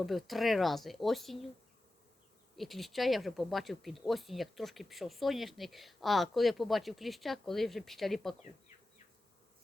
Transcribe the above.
Робив три рази осінню. І кліща я вже побачив під осінь, як трошки пішов соняшник. А коли я побачив кліща, коли вже після ріпаку.